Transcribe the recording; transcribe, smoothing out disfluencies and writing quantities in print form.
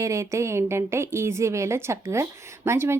అయితే ఏంటంటే ఈజీ వేలో చక్కగా మంచి మంచి.